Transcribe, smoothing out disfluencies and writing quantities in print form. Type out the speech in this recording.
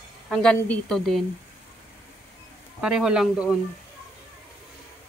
Hanggang dito din. Pareho lang doon.